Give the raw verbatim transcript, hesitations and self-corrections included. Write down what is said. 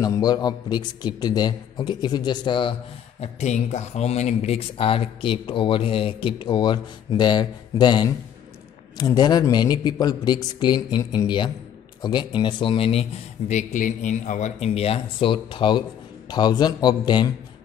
Number of bricks kept there. Okay, if you just uh, think how many bricks are kept over here, kept over there, then there are many people bricks kiln in India. Okay, in a so many brick kiln in our India, so thou- thousand of them.